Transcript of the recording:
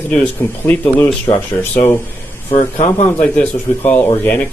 To do is complete the Lewis structure. So for compounds like this, which we call organic